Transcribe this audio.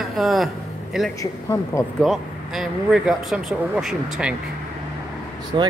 Electric pump I've got and rig up some sort of washing tank. So